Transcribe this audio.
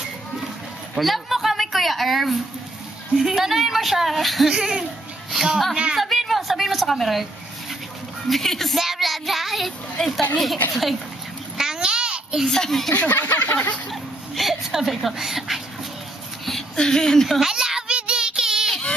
Love mo kami, Kuya Irv. Tanungin mo siya. Go na. Sabihin mo sa camera. Blah, blah, blah. Ay, tangi. Like, Tangi! Sabi ko, I love you. Sabihin mo. I love you, Dicky!